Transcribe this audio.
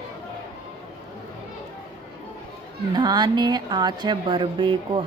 ನಾನೇ ಆಚೆ ಬರಬೇಕು.